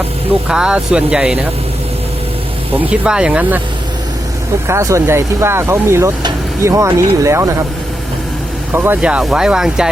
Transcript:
ลูกค้าส่วนใหญ่นะครับ ผมคิดว่าอย่างนั้นนะ ลูกค้าส่วนใหญ่ที่ว่าเขามีรถยี่ห้อนี้อยู่แล้วนะครับ เขาก็จะไว้วางใจ